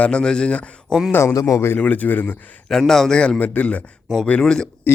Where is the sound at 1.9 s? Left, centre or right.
Left.